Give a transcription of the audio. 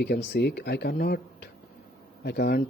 Become sick, I can't.